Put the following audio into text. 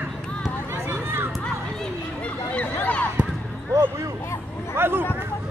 Ô, Buiu! Vai, Lucas!